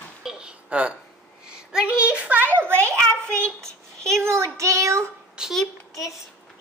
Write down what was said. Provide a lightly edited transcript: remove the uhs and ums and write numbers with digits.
When he fly away, I think he will do keep this.